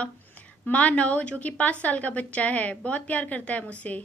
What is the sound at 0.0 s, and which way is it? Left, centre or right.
A woman's voice, left.